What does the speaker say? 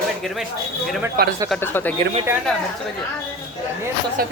Girmit girmit girmit parcel ಕಟ್ಟಿಸ್ಕೋತೆ. Girmit ಅಂಡ ಮಿರ್ಚಿ ಬಜ್ಜಿ. ನೀನು ತೋರ್ಸತಿ.